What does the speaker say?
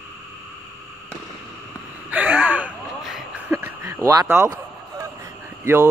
Quá tốt. Vô.